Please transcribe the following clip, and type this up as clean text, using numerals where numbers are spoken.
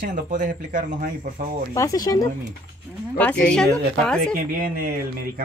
Chendo, ¿puedes explicarnos ahí, por favor? Pase, Chendo. Pase, Chendo, ¿De parte de quién viene el medicamento?